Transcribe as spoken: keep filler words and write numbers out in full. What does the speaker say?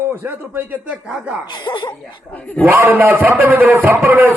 చేతులు పైకెత్తే కాక. వాడు నా సొంత మీద సంప్రదాయ.